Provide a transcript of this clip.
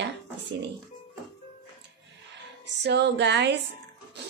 Di sini. So guys,